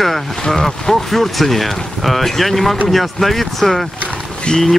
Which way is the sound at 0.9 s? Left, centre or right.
Centre.